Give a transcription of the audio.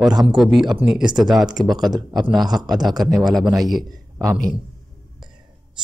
और हमको भी अपनी इस्तेदाद के बक़दर अपना हक़ अदा करने वाला बनाइए। आमीन।